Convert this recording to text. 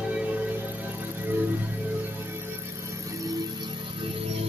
(no speech)